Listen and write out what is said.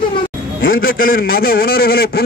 இந்துக்களின் மத உணர்வுகளை.